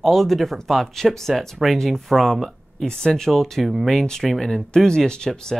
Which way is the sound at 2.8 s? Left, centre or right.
Centre.